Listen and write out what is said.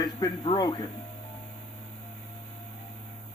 Has been broken.